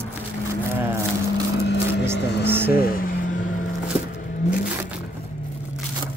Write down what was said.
Man, this thing is sick.